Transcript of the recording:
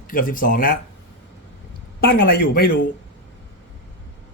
เกือบ12แล้ว ตั้งอะไรอยู่ไม่รู้